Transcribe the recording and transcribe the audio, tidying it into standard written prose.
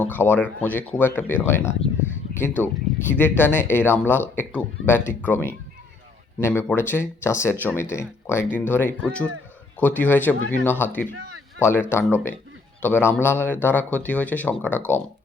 খাবারের খোঁজে খুব একটা বের হয় না, কিন্তু খিদের টানে এই রামলাল একটু ব্যতিক্রমী, নেমে পড়েছে চাষের জমিতে। কয়েকদিন ধরেই প্রচুর ক্ষতি হয়েছে বিভিন্ন হাতির পালের তাণ্ডবে, তবে রামলালের দ্বারা ক্ষতি হয়েছে সংখ্যাটা কম।